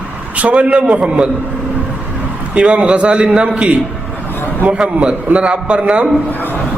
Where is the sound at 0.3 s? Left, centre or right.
Right.